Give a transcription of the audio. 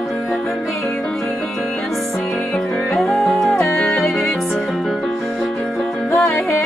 Forever made me a secret. You hold my hand.